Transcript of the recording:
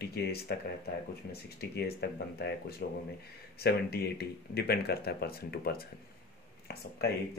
की एज तक रहता है, कुछ में 60 की एज तक बनता है, कुछ लोगों में 70-80, डिपेंड करता है person to person, सबका एक।